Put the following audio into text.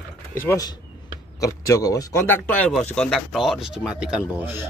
Wis, Bos. Kerja kok, Bos. Kontak tok ya, Bos. Kontak tok terus dimatikan, Bos.